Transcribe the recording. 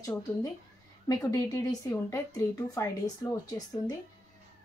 అవుతుంది. మీకు డిటీడీసీ ఉంటే 3 to 5 డేస్లో వచ్చేస్తుంది.